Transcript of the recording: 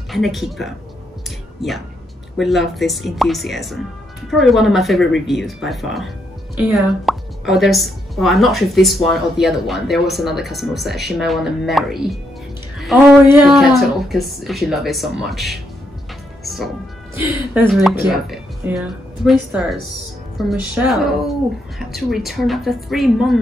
And a keeper. Yeah, we love this enthusiasm. Probably one of my favorite reviews by far. Yeah. Oh, there's, well, I'm not sure if this one or the other one. There was another customer who said she might want to marry Oh, yeah. the kettle because she loved it so much. So that's really cute. We love it. Yeah. 3 stars for Michelle. Oh, had to return after 3 months.